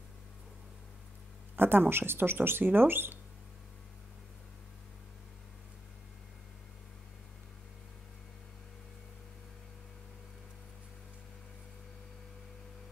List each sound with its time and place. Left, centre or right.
1.6 s speech: right